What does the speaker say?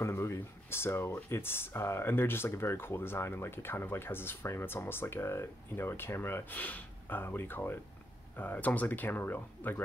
From the movie. So it's and they're just like a very cool design, and like it kind of like has this frame that's almost like a, you know, a camera, what do you call it? It's almost like the camera reel, like.